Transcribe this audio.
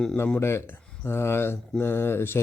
നമ്മുടെ.